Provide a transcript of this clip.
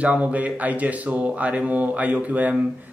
Exam हो गए, IJSO, RMO, IOQM,